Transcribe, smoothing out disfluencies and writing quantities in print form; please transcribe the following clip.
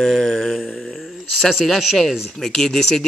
Ça, c'est Lachaise, mais qui est décédé.